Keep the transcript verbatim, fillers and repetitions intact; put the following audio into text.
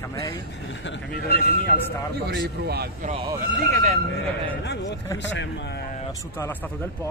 Camei, Camei dove venì al Starbucks. Io vorrei provare, però vabbè. Dica bene, dica bene. Eh, qui siamo eh, sotto la statua del.